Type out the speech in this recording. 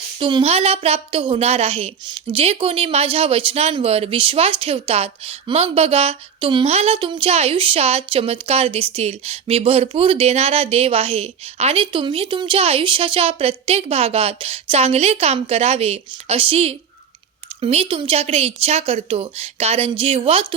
तुम्हाला प्राप्त होणार आहे. जे कोणी माझ्या वचनांवर विश्वास ठेवतात, मग बघा, तुम्हाला तुमच्या आयुष्यात चमत्कार दिसतील. मी भरपूर देणारा देव आहे आणि तुम्ही तुमच्या आयुष्याच्या प्रत्येक भागात चांगले काम करावे अशी मी तुमच्याकडे इच्छा करतो, कारण जेव्हा